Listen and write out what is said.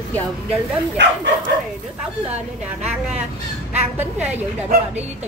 Giờ đến nhỏ nhỏ này đứa tống lên đây nè, đang tính dự định là đi từ.